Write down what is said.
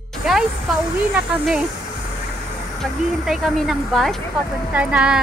Guys, pauwi na kami. Maghihintay kami ng bus papunta.